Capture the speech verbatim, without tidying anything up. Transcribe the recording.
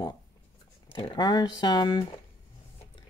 There are some.